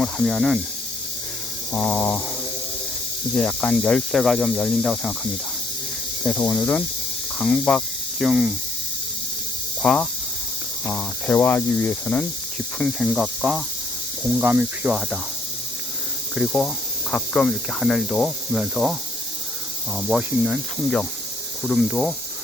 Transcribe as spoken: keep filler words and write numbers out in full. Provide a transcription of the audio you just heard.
하면은 어 이제 약간 열쇠가 좀 열린다고 생각합니다. 그래서 오늘은 강박증과 어, 대화하기 위해서는 깊은 생각과 공감이 필요하다. 그리고 가끔 이렇게 하늘도 보면서 어, 멋있는 풍경, 구름도.